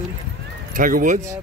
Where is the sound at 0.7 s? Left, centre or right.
Right.